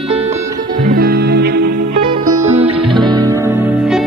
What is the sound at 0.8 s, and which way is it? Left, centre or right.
Music, right.